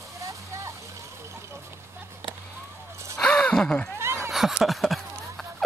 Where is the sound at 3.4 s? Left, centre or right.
Centre.